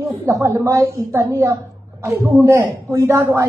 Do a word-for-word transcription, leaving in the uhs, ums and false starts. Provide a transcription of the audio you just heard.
Fila fale mai itania ai hune, cuidado.